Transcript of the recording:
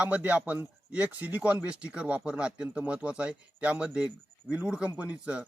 यामध्ये आपण एक silicon based sticker वापरणं अत्यंत महत्त्वाचं आहे. त्यामध्ये विलवूड कंपनीचं.